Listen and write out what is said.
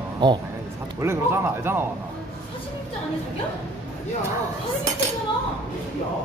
어. 당연히 원래 그러잖아, 알잖아, 와나. 42장 아니야, 자기야? 아니야. 42장이잖아.